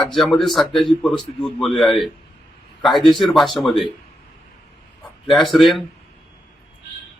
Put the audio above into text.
राज्यामध्ये सध्या जी परिस्थिती उद्भवली आहे, कायदेशीर भाषेमध्ये फ्लॅश रेन.